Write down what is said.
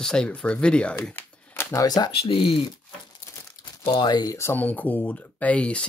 Save it for a video. Now it's actually by someone called Bay.